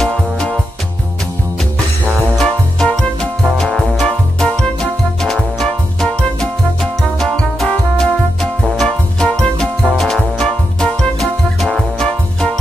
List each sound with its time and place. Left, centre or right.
0.0 s music: centre
2.4 s music: centre